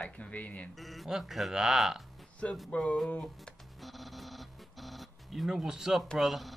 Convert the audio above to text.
Convenient. Look at that. What's up, bro? You know what's up, brother.